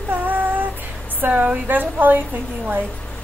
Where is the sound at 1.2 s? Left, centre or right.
Right.